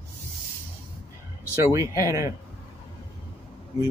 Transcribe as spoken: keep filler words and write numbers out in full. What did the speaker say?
So we had a, we